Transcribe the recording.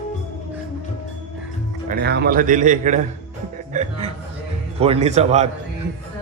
आणि आम्हाला दिले इकडं फोडणीचा भात.